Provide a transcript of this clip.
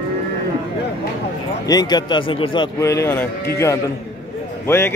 Eng kattasini ko'rsatib qo'yaylik, ana gigantini. Boyagi.